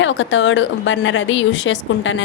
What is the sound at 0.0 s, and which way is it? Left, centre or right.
A woman's voice, left.